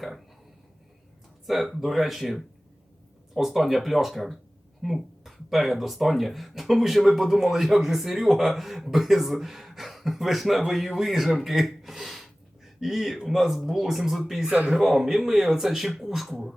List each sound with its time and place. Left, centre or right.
1.5 s speech: centre
14.4 s speech: right
14.8 s speech: centre